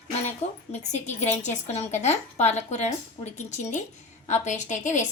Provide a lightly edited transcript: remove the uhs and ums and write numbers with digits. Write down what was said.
మనకు మిక్సీకి గ్రైండ్ చేసుకున్నాం కదా పాలకూర ఉడికించింది, ఆ పేస్ట్ అయితే.